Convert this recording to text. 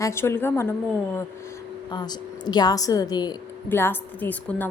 యాక్చువల్గా మనము గ్యాస్ అది గ్లాస్ తీసుకుందాం.